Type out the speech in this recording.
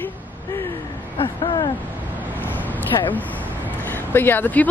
Okay. But yeah, the people